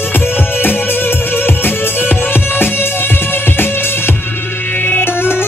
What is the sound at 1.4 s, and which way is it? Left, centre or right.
Music, left.